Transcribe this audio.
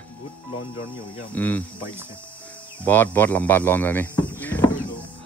बहुत long journey हो गया बाइक से। बहुत बहुत लंबा लॉन्ग जर्नी।